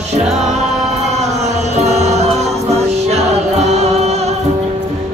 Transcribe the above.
Maşallah, maşallah.